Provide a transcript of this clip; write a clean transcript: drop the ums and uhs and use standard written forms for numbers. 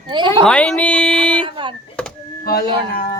হয়নি। হলো না।